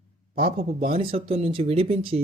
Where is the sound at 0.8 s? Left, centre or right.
Right.